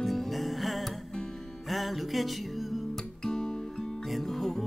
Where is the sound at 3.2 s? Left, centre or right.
Centre.